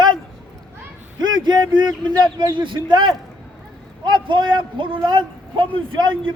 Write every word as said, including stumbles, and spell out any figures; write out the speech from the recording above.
Türkiye Büyük Millet Meclisi'nde APO'ya kurulan komisyon gibi.